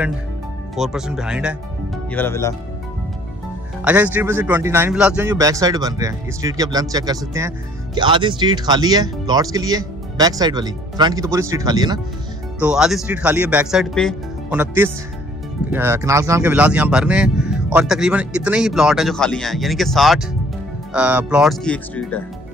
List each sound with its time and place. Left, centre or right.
0.7 s speech: centre
3.8 s a man's voice: centre